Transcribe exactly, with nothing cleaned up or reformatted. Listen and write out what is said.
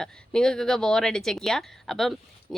നിങ്ങൾക്കൊക്കെ ബോറടിച്ചേക്കുക. അപ്പം.